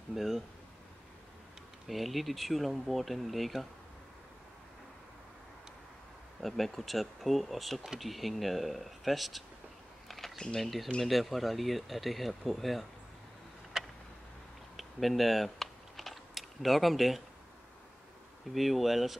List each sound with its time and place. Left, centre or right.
0.1 s speech: centre
1.9 s speech: centre
6.4 s speech: centre
10.0 s a sound: centre
10.3 s speech: centre
10.6 s speech: centre
14.8 s typing: centre
18.5 s speech: centre